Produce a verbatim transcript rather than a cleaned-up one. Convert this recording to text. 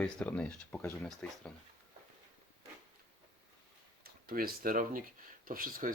Tej strony jeszcze pokażemy z tej strony. Tu jest sterownik, to wszystko jest.